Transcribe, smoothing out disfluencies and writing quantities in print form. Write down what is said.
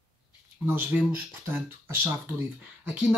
Nós vemos, portanto, a chave do livro. Aqui.